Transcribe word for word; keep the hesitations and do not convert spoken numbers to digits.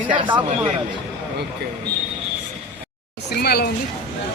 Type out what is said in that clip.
Okay, cinema ఎలా ఉంది?